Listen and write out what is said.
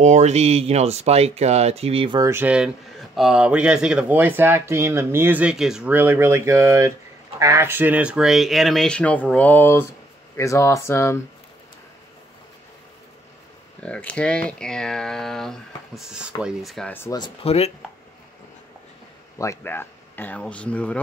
Or the, you know, the Spike TV version. What do you guys think of the voice acting? The music is really, really good. Action is great. Animation overall is awesome. Okay, and let's display these guys. So let's put it like that. And we'll just move it